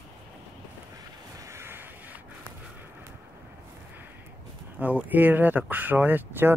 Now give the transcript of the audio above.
A o é rè́ tôkrò̤ cò́.